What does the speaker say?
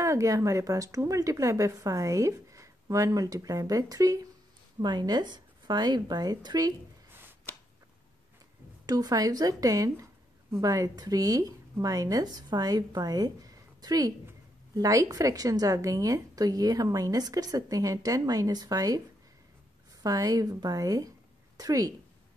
आ गया हमारे पास 2 multiply by 5, 1 multiply by 3 minus 5 by 3। 2 5 10 by 3 minus 5 by 3। Like fractions आ गई हैं तो ये हम माइनस कर सकते हैं, 10 minus 5, 5 by 3।